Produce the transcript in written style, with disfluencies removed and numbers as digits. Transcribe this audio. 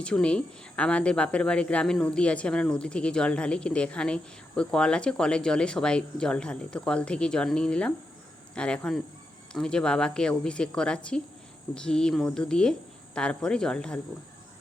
কিছু নেই। আমাদের বাপের বাড়ি গ্রামে নদী আছে, আমরা নদী থেকে জল ঢালি, কিন্তু এখানে ওই কল আছে, কলের জলে সবাই জল ঢালে। তো কল থেকে জল নিয়ে নিলাম। আর এখন ওই যে বাবাকে অভিষেক করাচ্ছি ঘি মধু দিয়ে, তারপরে জল ঢালবো।